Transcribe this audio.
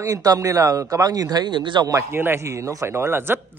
Yên tâm đi là các bác nhìn thấy những cái dòng mạch như này thì nó phải nói là rất.